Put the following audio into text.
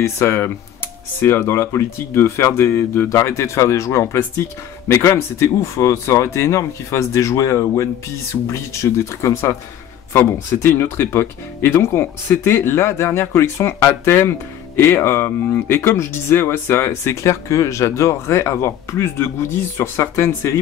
Ça, c'est dans la politique d'arrêter de faire des jouets en plastique. Mais quand même, c'était ouf. Ça aurait été énorme qu'ils fassent des jouets One Piece ou Bleach, des trucs comme ça. Enfin bon, c'était une autre époque. Et donc, c'était la dernière collection à thème. Et comme je disais, ouais, c'est clair que j'adorerais avoir plus de goodies sur certaines séries.